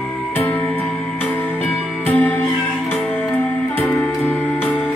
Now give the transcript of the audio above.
(no speech)